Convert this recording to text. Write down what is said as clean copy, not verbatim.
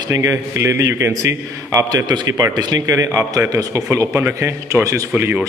है, clearly you can see. आप चाहे तो इसकी पार्टीशनिंग करें, आप चाहे तो इसको फुल ओपन रखें, choice is fully yours.